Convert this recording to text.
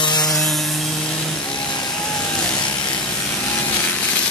(no speech)